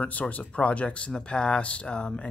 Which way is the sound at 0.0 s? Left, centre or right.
Left.